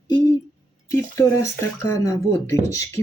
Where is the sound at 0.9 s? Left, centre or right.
Centre.